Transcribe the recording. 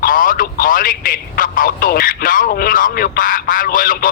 ขอดูขอเลขเด็ดกระเป๋าตุงน้องลุงน้องนิวพารวยลงตัว